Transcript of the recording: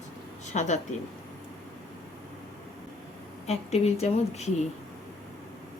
সাদা তেল, 1 টেবিল চামচ ঘি।